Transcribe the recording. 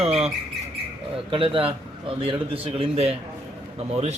ಕಳೆದ ಒಂದು 2 ದಿವಸಗಳ ಹಿಂದೆ ನಮ್ಮ ವರಿಷ್ಠ.